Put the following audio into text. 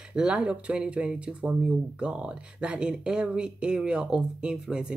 Light up 2022 for me, oh God, that in every area of influence, in